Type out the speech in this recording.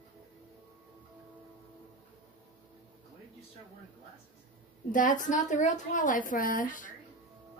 When did you start wearing glasses? That's not the real Twilight Fresh.